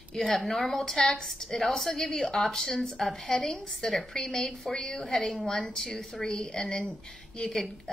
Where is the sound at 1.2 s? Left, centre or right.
Centre.